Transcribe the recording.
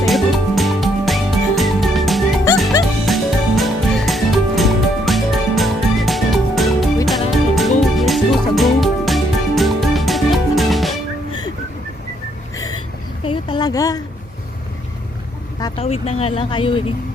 Uy, tara, let's go. Let's go sa go. Kayo talaga. Tatawid na nga lang kayo eh.